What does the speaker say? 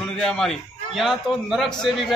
सुन रहे हमारी, यहाँ तो नरक से भी।